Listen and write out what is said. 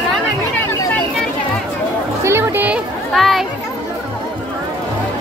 சில்லிக்குட்டி hi.